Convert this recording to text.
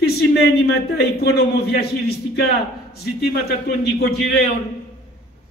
Τι σημαίνει με τα οικονομοδιαχειριστικά ζητήματα των νοικοκυρέων;